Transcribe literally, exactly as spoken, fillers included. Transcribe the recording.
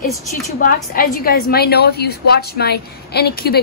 Is Cheetu Box. As you guys might know if you watched my Anycubic.